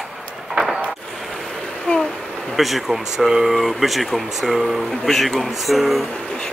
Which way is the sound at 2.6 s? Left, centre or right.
Centre.